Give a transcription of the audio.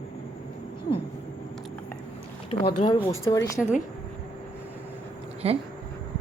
একটু ভদ্রভাবে বসতে পারিস না তুই? হ্যাঁ।